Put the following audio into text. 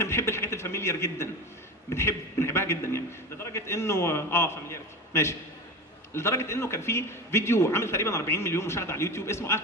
بنحب الحاجات ال familiar جدا، بنحبها جدا يعني، لدرجة انه familiarity ماشي، لدرجة انه كان في فيديو عامل تقريبا 40 مليون مشاهده على اليوتيوب اسمه.